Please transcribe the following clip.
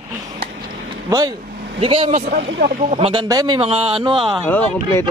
Bay, di kaya mas maganda yun, may mga ano ah. Oo, kompleto.